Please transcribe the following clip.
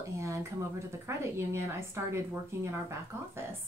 And come over to the credit union, I started working in our back office.